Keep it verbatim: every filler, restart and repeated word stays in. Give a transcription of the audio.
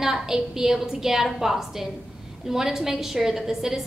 Not be able to get out of Boston and wanted to make sure that the citizens